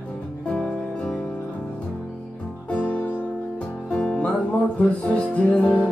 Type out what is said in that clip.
M'han mort per ses.